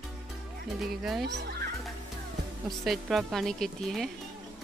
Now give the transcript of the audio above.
ये देखिए गाइस, उस साइड पर पानी खेती है।